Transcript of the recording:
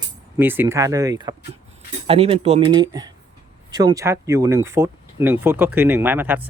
มีสินค้าเลยครับ อันนี้เป็นตัวมินิ ช่วงชักอยู่ 1 ฟุต 1 ฟุตก็คือ 1 ไม้บรรทัด